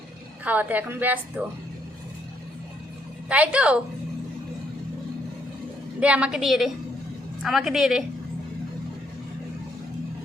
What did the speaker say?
খাওয়াতে এখন ব্যস্ত, তাই তো? দে আমাকে দিয়ে দে, আমাকে দিয়ে দে।